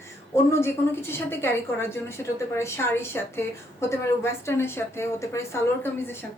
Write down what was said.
অন্য যে কোনো কিছুর সাথে ক্যারি করার জন্য, সেটা হতে পারে শাড়ির সাথে, হতে পারে ওয়েস্টার্নের সাথে, হতে পারে সালোয়ার কামিজের সাথে।